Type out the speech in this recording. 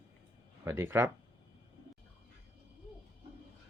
สวัสดีครับ